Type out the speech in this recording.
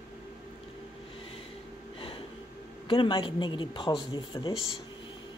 I'm going to make it negative positive for this.